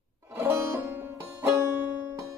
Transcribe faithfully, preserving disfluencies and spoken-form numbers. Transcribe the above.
(no speech)